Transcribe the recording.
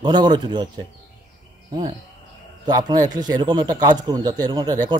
ঘন ঘন চুরি হচ্ছে। হ্যাঁ, তো আপনারা অ্যাটলিস্ট এরকম একটা কাজ করুন যাতে এরকম একটা রেকর্ড।